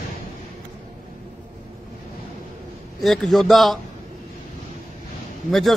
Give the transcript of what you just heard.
एक योद्धा मेजर।